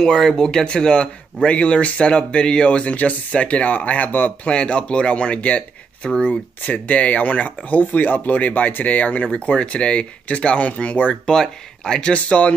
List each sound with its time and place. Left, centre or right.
0.0 s speech: centre; by 4.3 s left
4.5 s speech: left
6.0 s speech: left
6.6 s speech: left
11.2 s speech: centre
12.1 s speech: left